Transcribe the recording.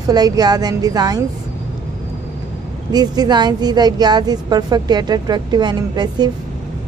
Ideas and designs. These designs, these ideas is perfect yet attractive and impressive.